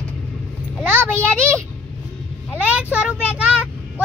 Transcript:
Hello भैया जी, hello, 100 रुपये का।